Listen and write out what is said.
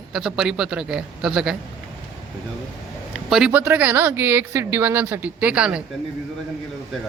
त्याचं परिपत्रक आहे, त्याचं काय? त्याच्यावर परिपत्रक आहे ना की एक सीट दिव्यांगांसाठी, ते का नाही? त्यांनी रिझर्वेशन केलं होतं त्या.